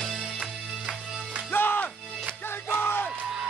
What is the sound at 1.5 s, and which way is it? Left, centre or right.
Music, left.